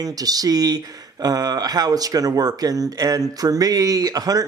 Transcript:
To see how it's going to work. And for me,